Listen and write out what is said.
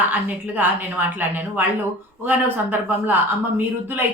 అన్నట్లుగా నేను మాట్లాడినాను. వాళ్ళు ఒకనొక సందర్భంలో అమ్మ మీ వృద్ధులైతే.